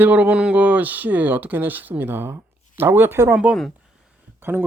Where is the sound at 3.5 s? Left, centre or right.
Right.